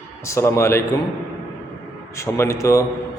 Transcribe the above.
আসসালামু আলাইকুম সম্মানিত।